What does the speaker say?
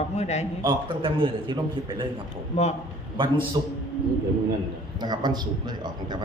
อกมื้อใด ออกตั้งแต่มื้อที่ลงคลิปไปเลยครับผม บอก วันศุกร์ มื้อเดี๋ยวมื้อนั่นน่ะ นะครับ วันศุกร์เลย ออกตั้งแต่